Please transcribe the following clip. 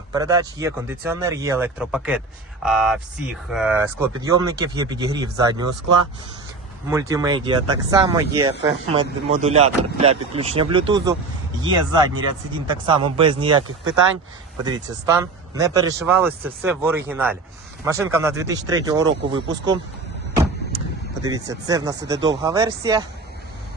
Передач, є кондиціонер, є електропакет всіх склопідйомників, є підігрів заднього скла. Мультимедіа так само, є модулятор для підключення блютузу, є задній ряд сидінь так само без ніяких питань. Подивіться, стан не перешивалось, це все в оригіналі. Машинка в нас 2003 року випуску. Подивіться, це в нас іде довга версія.